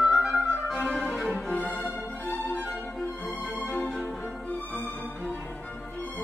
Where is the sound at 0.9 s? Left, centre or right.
Centre.